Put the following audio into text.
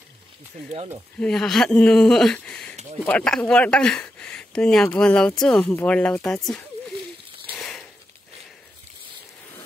Ya nu. Bol tak, bol tak. Tunia bol lou chu, bol lou ta chu.